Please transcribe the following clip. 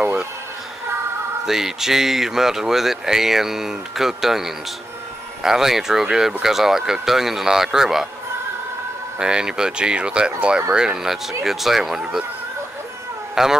With the cheese melted with it and cooked onions. I think it's real good because I like cooked onions and I like ribeye. And you put cheese with that and flatbread, and that's a good sandwich. But I'm a